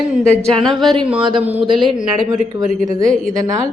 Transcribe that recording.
இந்த ஜனவரி மாதம் முதலே நடைமுறைக்கு வருகிறது. இதனால்.